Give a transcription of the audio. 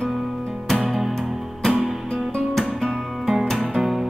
(no speech)